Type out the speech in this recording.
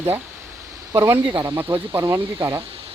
द्या, परवानगी काढा, महत्त्वाची परवानगी काढा.